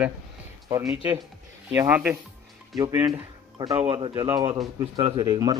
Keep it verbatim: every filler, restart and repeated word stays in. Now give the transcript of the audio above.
और नीचे यहाँ पे जो पेंट फटा हुआ था, जला हुआ था, उसको इस तरह से रेगमार।